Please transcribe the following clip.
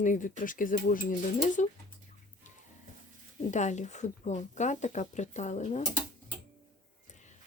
Вони йдуть трошки завужені донизу. Далі футболка така приталена.